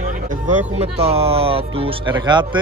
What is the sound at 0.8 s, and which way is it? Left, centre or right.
Speech, centre.